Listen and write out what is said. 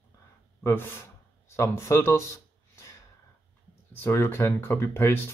with some filters, so you can copy paste.